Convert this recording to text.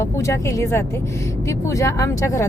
पूजा केली जाते. ती पूजा आमच्या घरात.